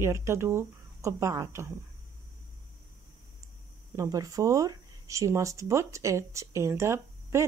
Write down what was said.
يرتدوا قبعاتهم. Number 4, she must put it in the bin.